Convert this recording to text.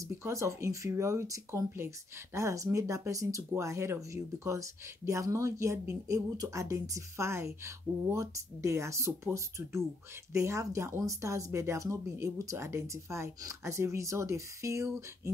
Because of inferiority complex that has made that person to go ahead of you, because they have not yet been able to identify what they are supposed to do. They have their own stars, but they have not been able to identify. As a result, they feel